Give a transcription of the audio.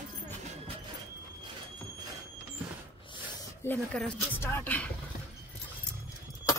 ले मैं करा स्टार्ट।